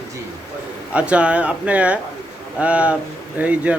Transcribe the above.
জি। আচ্ছা, আপনি এই যে।